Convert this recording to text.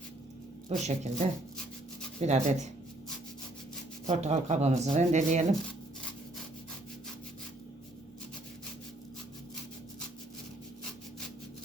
Bu şekilde bir adet portakal kabuğumuzu rendeleyelim.